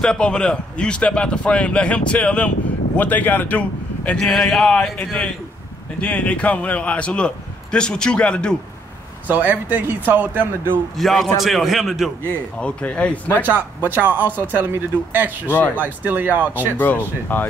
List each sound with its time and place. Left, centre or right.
0.0 s a man's voice: centre
4.3 s a man's voice: centre
9.3 s speech: right
11.0 s a man's voice: centre
12.5 s a man's voice: centre
13.4 s speech: right
16.7 s speech: left